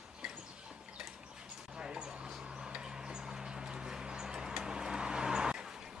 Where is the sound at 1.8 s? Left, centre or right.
Centre.